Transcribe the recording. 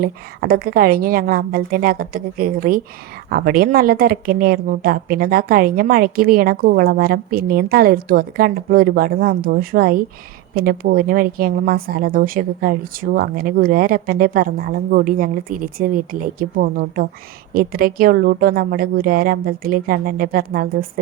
അതൊക്കെ കഴിഞ്ഞ് ഞങ്ങൾ അമ്പലത്തിന്റെ അകത്തൊക്കെ കയറി. അവിടെയും നല്ല തിരക്ക് തന്നെയായിരുന്നു കേട്ടോ. പിന്നെ ഇതാ കഴിഞ്ഞ മഴയ്ക്ക് വീണ കൂവളമരം പിന്നെയും തളിർത്തു. അത് കണ്ടപ്പോൾ ഒരുപാട് സന്തോഷമായി. പിന്നെ പോരുന്ന വഴിക്ക് ഞങ്ങൾ മസാല ദോശയൊക്കെ കഴിച്ചു. അങ്ങനെ ഗുരുവായൂരപ്പന്റെ പിറന്നാളും കൂടി ഞങ്ങൾ തിരിച്ച് വീട്ടിലേക്ക് പോന്നു കേട്ടോ. ഇത്രയൊക്കെ ഉള്ളൂ കേട്ടോ നമ്മുടെ ഗുരുവായൂർ അമ്പലത്തിൽ കണ്ണന്റെ പിറന്നാൾ ദിവസത്തെ.